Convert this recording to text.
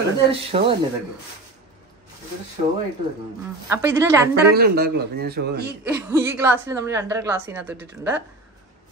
ഇതൊരു ഷോ അല്ലേ ഇതൊക്കെ? ഇതൊരു ഷോ ആയിട്ട് വരുന്നത്. അപ്പൊ ഇതിൽ രണ്ടര ഉണ്ടാക്കുള്ളൂ. അപ്പൊ ഞാൻ ഷോ ഈ ഗ്ലാസ്സിൽ നമ്മൾ 2.5 ഗ്ലാസ് ഇതിനകത്ത് ഇട്ടിട്ടുണ്ട്.